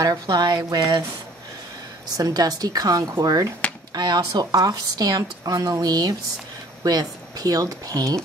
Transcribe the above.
Butterfly with some Dusty Concord. I also off-stamped on the leaves with peeled paint.